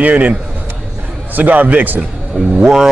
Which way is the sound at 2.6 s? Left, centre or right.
Centre.